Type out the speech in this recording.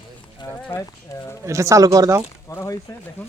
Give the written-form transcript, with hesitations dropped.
Pipe এটা চালু করে দাও। করা হয়েছে, দেখুন।